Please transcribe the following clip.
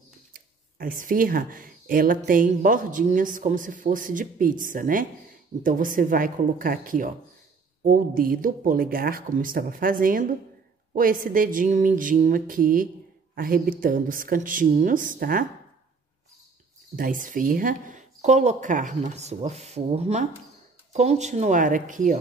A esfirra, ela tem bordinhas como se fosse de pizza, né? Então, você vai colocar aqui, ó, ou o dedo, polegar, como eu estava fazendo, ou esse dedinho mindinho aqui, arrebitando os cantinhos, tá? Da esfirra, colocar na sua forma, continuar aqui, ó.